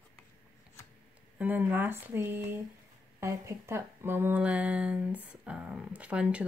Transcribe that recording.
And then lastly, I picked up Momoland's Fun to